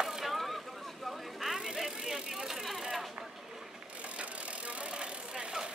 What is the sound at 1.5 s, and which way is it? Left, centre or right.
Bicycle, centre.